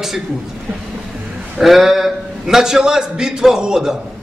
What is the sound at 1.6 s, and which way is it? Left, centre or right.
A man's voice, centre.